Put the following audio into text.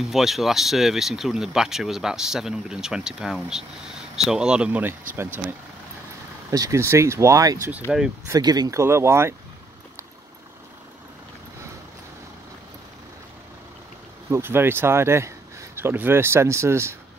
Invoice for the last service, including the battery, was about £720. So a lot of money spent on it. As you can see, it's white, so it's a very forgiving colour, white. Looks very tidy. It's got reverse sensors.